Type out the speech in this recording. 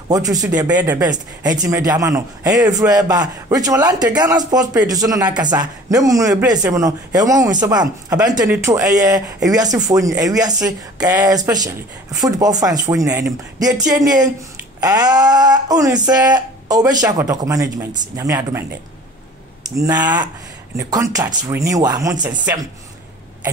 Wɔtwi so deɛ ɛbɛyɛ the best ɛtumi de ama no. Ɛyɛ efiri ɛba Richmond Lamptey Ghana Sports page so no n'akasa na mmom no ebere esɛm no ɛwɔn ho nsɛm a abɛntɛ ne to ɛyɛ ewiasefoɔ nyinaa, ewiase especially football fans foɔ nyinaa anim. Deɛ tie nie, wonu sɛ ɔbɛhyia Kɔtɔkɔ management, Nyame adom, ɛndɛ na ne contract renewal ho nsɛnsɛm.